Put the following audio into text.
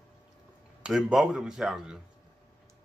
In both of them challenges.